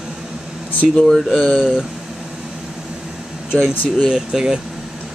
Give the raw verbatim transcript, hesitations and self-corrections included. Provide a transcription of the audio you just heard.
Sea Lord, uh, Dragon Sea, yeah, that guy.